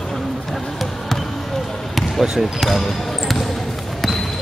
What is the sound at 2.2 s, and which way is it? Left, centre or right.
Speech, centre.